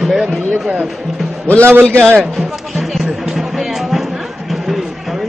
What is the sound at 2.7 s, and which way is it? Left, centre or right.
Music, centre.